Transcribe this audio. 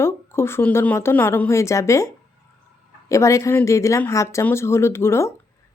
খুব সুন্দর মতো নরম হয়ে যাবে। এবার এখানে দিয়ে দিলাম হাফ চামচ হলুদ গুঁড়ো।